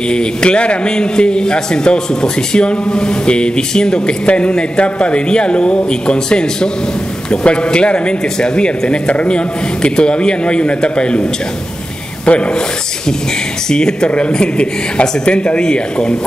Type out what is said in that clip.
Claramente ha sentado su posición diciendo que está en una etapa de diálogo y consenso, lo cual claramente se advierte en esta reunión, que todavía no hay una etapa de lucha. Bueno, si esto realmente a 70 días con